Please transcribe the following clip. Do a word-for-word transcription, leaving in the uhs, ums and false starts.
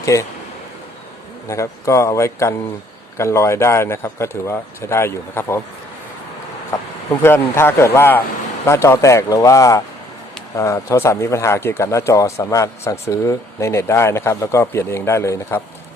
เค นะครับ ก็เอาไว้กันกันรอยได้นะครับ ก็ถือว่าใช้ได้อยู่นะครับผม ครับเพื่อนๆถ้าเกิดว่าหน้าจอแตกหรือว่า โทรศัพท์มีปัญหาเกี่ยวกับหน้าจอสามารถสั่งซื้อในเน็ตได้นะครับ แล้วก็เปลี่ยนเองได้เลยนะครับ